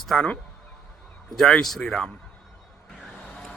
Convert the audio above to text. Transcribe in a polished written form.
Jai Sriram.